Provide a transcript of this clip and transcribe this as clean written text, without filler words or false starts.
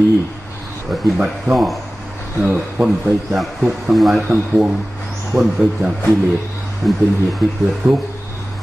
ปฏิบัติชอบ พ้นไปจากทุกข์ทั้งหลายทั้งปวงพ้นไปจากกิเลสมันเป็นเหตุให้เกิดทุกข์